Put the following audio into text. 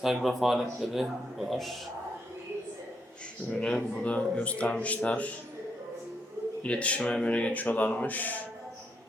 Telgraf aletleri var. Şöyle burada göstermişler. İletişime böyle geçiyorlarmış.